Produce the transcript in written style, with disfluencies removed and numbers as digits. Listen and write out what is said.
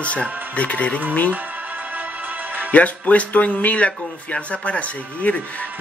De creer en mí. Y has puesto en mí la confianza para seguir.